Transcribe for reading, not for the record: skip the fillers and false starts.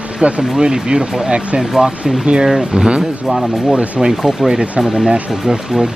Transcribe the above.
It's got some really beautiful accent rocks in here. It is right on the water, so we incorporated some of the natural driftwood.